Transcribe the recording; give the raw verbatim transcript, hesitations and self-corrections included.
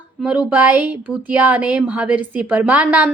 મરુભાઈ ભૂતિયા અને મહાવીરસિંહ પરમાર નામના.